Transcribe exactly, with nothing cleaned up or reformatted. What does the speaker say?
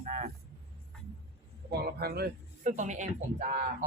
หน้า บอกละพันเลย ซึ่งตรงนี้เองผมจะ